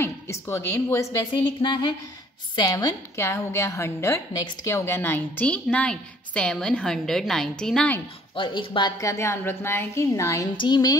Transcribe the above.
इसको अगेन वो वैसे ही लिखना है। 7 क्या हो गया 100, नेक्स्ट क्या हो गया 99, 799। और एक बात का ध्यान रखना है कि 90 में।